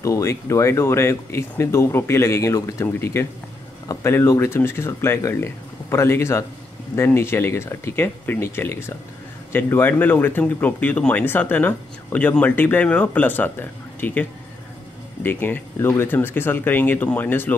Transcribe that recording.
तो एक डिवाइड हो रहा है, इसमें दो प्रॉपर्टी लगेगी लॉगरिथम की, ठीक है। अब पहले लॉगरिथम इसके साथ अप्लाई कर लें, ऊपर वाले के साथ, then नीचे वाले के साथ, ठीक है, फिर नीचे वाले के साथ। जब डिवाइड में लॉगरिथम की प्रॉपर्टी हो तो माइनस आता है ना, और जब मल्टीप्लाई में हो प्लस आता है, ठीक है। देखें लॉगरिथम इसके साथ करेंगे तो माइनस।